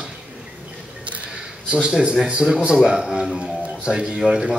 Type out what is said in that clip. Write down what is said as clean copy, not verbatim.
そしてですね、それこそが最近言われてま